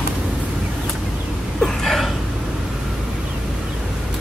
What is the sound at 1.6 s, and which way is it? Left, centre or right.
Gasp, centre.